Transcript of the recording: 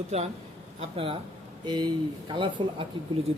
সুতরাং আপনারা এই কালারফুল আকিকগুলি যদি